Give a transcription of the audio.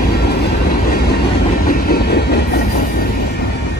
(no speech)